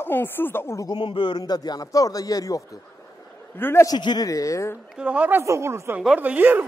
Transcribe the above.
Onsuz da uluqumun böyründə dayanıb da, orada yer yoxdur. Lülə ki girir, deyir, hara soxulursan, qarda yer.